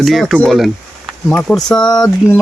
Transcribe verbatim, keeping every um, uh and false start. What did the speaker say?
যদি একটু বলেন। মাকড়সা।